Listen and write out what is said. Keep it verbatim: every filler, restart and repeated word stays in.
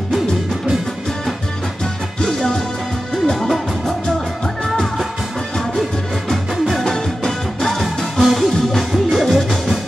흘러 흘러 흘러 흘러 나까지 흘러 어디야.